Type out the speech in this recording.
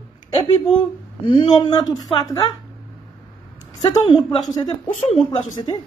Epi pou nonm nan tout fatra. Se ton wont pou la sosyete. Ou son wont pou la sosyete.